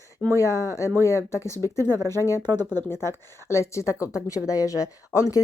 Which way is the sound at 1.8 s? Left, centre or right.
Right.